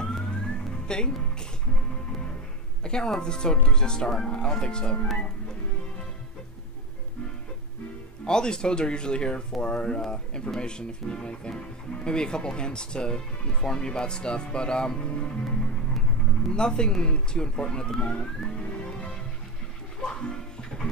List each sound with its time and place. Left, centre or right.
0.0 s music: centre
0.8 s speech: centre
2.8 s a woman's voice: centre
8.3 s speech: centre
18.4 s music: centre